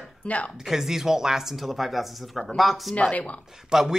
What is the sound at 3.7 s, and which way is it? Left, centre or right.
Speech, centre.